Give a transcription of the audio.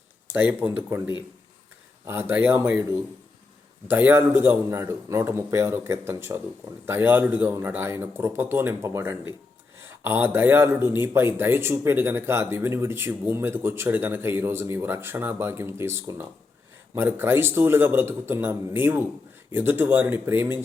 దయ పొందుకోండి. ఆ దయామయుడు దయాళుడుగా ఉన్నాడు. 136వ కీర్తన చదువుకోండి. దయాళుడుగా ఉన్నాడు. ఆయన కృపతో నింపబడండి. ఆ దయాళుడు నీపై దయ చూపాడు గనక, ఆ దివిని విడిచి భూమి మీదకి వచ్చాడు గనక ఈరోజు నీవు రక్షణా భాగ్యం తీసుకున్నావు. మరి క్రైస్తవులుగా బ్రతుకుతున్నాం. నీవు ఎదుటి వారిని ప్రేమించి.